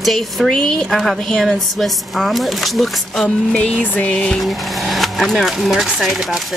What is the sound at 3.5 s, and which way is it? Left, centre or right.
Music, left.